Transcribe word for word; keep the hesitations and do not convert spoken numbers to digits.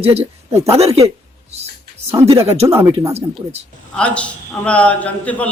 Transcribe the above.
চেয়েছে, তাই তাদেরকে শান্তি রাখার জন্য আমি একটু নাচ গান করেছি। আজ আমরা জানতে পারলাম।